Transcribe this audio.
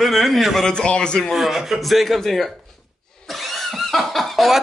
Been in here, but it's obviously Mariah. Zane comes in here. Oh, I